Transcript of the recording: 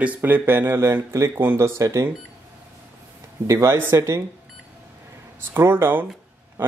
Display panel and click on the setting, device setting. Scroll down.